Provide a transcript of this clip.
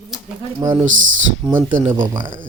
माणूस म्हणतं ना बाबा.